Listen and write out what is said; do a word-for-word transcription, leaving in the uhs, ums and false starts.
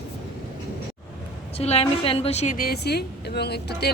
চুলায় আমি প্যান বসিয়ে দিয়েছি এবং একটু তেল।